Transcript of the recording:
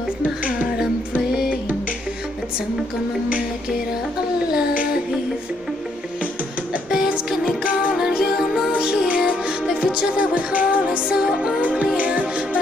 Of my heart I'm praying that I'm gonna make it out alive. The bitch can go and you know here. The future that we hold is so unclear.